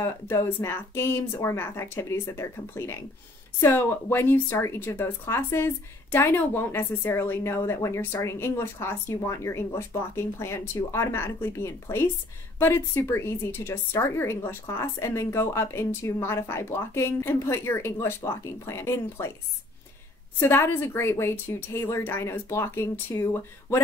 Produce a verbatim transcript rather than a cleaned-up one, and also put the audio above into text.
those math games or math activities that they're completing. So when you start each of those classes, Dyknow won't necessarily know that when you're starting English class, you want your English blocking plan to automatically be in place, but it's super easy to just start your English class and then go up into modify blocking and put your English blocking plan in place. So that is a great way to tailor Dyknow's blocking to whatever